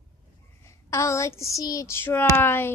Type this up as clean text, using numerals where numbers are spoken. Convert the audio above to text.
I would like to see you try.